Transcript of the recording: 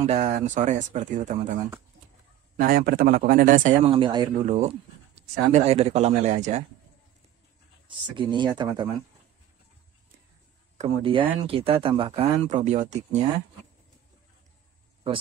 Dan sore seperti itu teman-teman. Nah, yang pertama lakukan adalah saya mengambil air dulu. Saya ambil air dari kolam lele aja. Segini ya teman-teman. Kemudian kita tambahkan probiotiknya. Gak